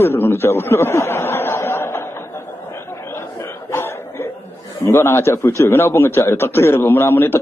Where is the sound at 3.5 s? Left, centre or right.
Left.